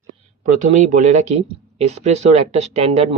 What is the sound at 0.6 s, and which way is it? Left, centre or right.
Speech, right.